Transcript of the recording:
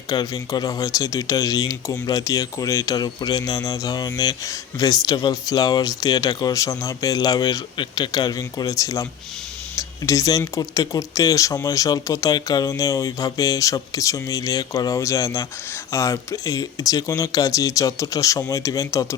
Carving করা হয়েছে। দুইটা রিং কুমড়া দিয়ে করে এটার উপরে নানা ধরনের ভেজিটেবল ফ্লাওয়ার্স দিয়ে ডেকোরেশন হবে। লাউয়ের একটা কার্ভিং করেছিলাম। ডিজাইন করতে করতে সময় স্বল্পতার কারণে ওইভাবে সব কিছু মিলিয়ে করাও যায় না। আর যে কোনো কাজই যতটা সময় দিবেন তত।